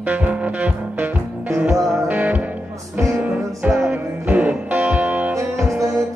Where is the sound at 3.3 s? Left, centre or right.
Centre.